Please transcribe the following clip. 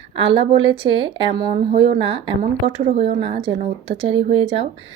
আল্লাহ বলেছে, এমন হইও না, এমন কঠোর হইও না যেন অত্যাচারী হয়ে যাও।